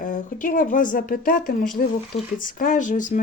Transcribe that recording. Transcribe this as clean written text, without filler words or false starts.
Хотіла б вас запитати, можливо, хто підскаже. Ось.